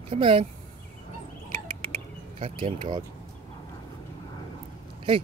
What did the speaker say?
Come on. Goddamn dog. Hey.